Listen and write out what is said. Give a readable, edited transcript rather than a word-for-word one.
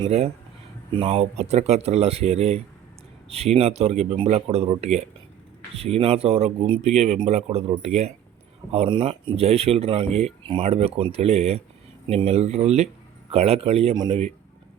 ಅಂದರೆ ನಾವು ಪತ್ರಕರ್ತರೆಲ್ಲ ಸೇರಿ ಶ್ರೀನಾಥ್ ಅವ್ರಿಗೆ ಬೆಂಬಲ ಕೊಡೋದ್ರೊಟ್ಟಿಗೆ, ಶ್ರೀನಾಥ್ ಅವರ ಗುಂಪಿಗೆ ಬೆಂಬಲ ಕೊಡೋದ್ರೊಟ್ಟಿಗೆ ಅವ್ರನ್ನ ಜಯಶೀಲರಾಗಿ ಮಾಡಬೇಕು ಅಂಥೇಳಿ ನಿಮ್ಮೆಲ್ಲರಲ್ಲಿ ಕಳಕಳಿಯ ಮನವಿ.